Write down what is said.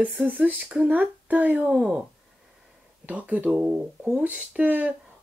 涼しくなったよ。だけど、こうして。